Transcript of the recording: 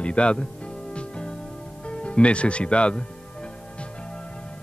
Necesidad.